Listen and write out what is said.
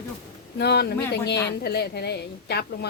นอนน่ะมีแต่แงนทะเลทะเลจับลงมา